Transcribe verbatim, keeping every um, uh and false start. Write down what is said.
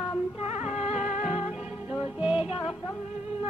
មត្រាដូចគេយកសុំ។